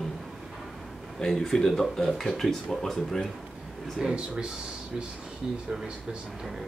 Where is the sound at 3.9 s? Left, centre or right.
Centre.